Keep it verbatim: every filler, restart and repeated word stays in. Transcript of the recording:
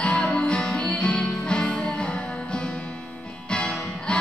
I would kick myself.